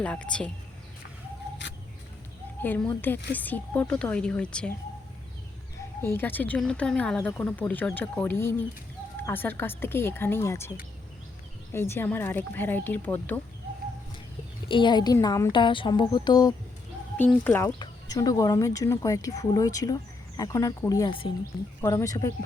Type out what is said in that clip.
লাগছে। এর মধ্যে একটি সিটপটও তৈরি হয়েছে। এই গাছের জন্য তো আমি আলাদা কোনো পরিচর্যা করিই নি, আসার কাছ থেকে এখানেই আছে। এই যে আমার আরেক ভ্যারাইটির পদ্ম। এই আইডির নামটা সম্ভবত পিঙ্ক ক্লাউড। প্রচণ্ড গরমের জন্য কয়েকটি ফুল হয়েছিল, এখন আর কুড়ি আসেনি। গরমে সবাই।